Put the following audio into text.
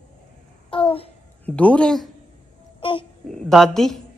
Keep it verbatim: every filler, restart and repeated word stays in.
ओ। दूर है दादी।